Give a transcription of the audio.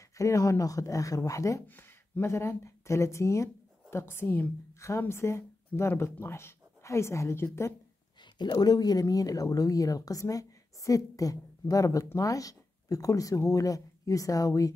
خلينا هون ناخذ آخر وحدة، مثلا 30 تقسيم 5 ضرب 12، هاي سهلة جدا. الأولوية لمين؟ الأولوية للقسمة. 6 ضرب 12 بكل سهولة يساوي.